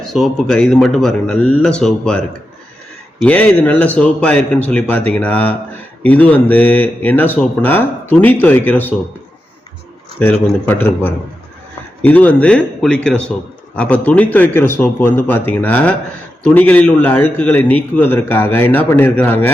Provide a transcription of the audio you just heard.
Soap இது மட்டும் பாருங்க, நல்ல சோப்பாக இருக்குது. ஏன் இது நல்ல சோப்பாக இருக்குன்னு சொல்லி பார்த்தீங்கன்னா, இது வந்து என்ன சோப்புனா துணி துவைக்கிற சோப்பு. இதில் கொஞ்சம் பட்டிருக்கு பாருங்க. இது வந்து குளிக்கிற சோப்பு. அப்போ துணி துவைக்கிற சோப்பு வந்து பார்த்தீங்கன்னா துணிகளில் உள்ள அழுக்குகளை நீக்குவதற்காக என்ன பண்ணியிருக்கிறாங்க?